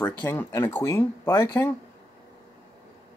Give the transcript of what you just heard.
For a king and a queen by a king?